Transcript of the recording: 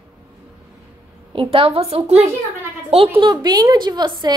Então, o clubinho de vocês.